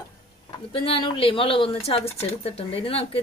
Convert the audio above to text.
ഇപ്പം ഞാൻ ഉള്ളി മുളകൊന്ന് ചതച്ചെടുത്തിട്ടുണ്ട്. ഇനി നമുക്ക്